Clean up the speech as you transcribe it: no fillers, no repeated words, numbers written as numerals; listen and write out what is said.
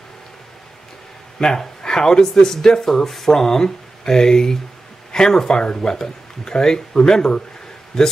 Now, how does this differ from a hammer-fired weapon? Okay, remember, this